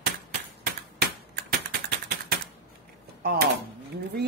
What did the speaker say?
Oh, really?